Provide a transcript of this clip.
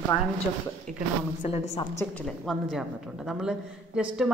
Branch of എക്കണോമിക്സിൽ ഒരു സബ്ജക്റ്റിൽ വന്നു ചേർന്നിട്ടുണ്ട്. നമ്മൾ ജസ്റ്റ്.